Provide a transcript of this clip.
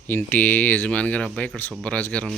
ఇంటి యజమాని గారు అబ్బాయి ఇక్కడ సుబ్బరాజు గారు.